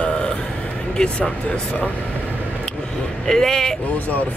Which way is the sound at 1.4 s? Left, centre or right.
Left.